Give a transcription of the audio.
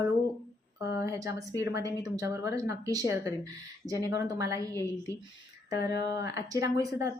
हळू ह्याच्या स्पीडमध्ये मी तुमच्याबरोबरच नक्की शेअर करेन, जेणेकरून तुम्हालाही येईल ती. तर आजची रांगोळीसुद्धा.